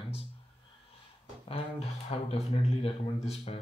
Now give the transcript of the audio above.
And I would definitely recommend this pen.